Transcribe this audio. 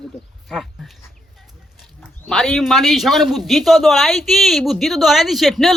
હા. મારી માની છોકરાની બુદ્ધિ તો દોડાઈ હતી, બુદ્ધિ તો દોડાઈ હતી શેઠને.